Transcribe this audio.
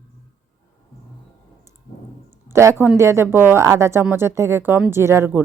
তো এখন দিয়ে দেব আধা চামচের থেকে কম জিরার গুঁড়া।